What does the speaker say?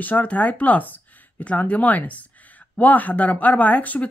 إشارة هاي plus، بيطلع عندي minus. 1 ضرب 4 x شو بيطلع؟